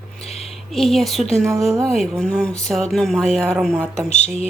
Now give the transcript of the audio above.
І я сюди налила, і воно все одно має аромат. Там ще є.